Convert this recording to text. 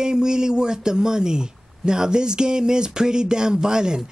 Game really worth the money. Now this game is pretty damn violent.